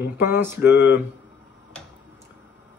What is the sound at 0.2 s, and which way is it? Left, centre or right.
Speech, centre.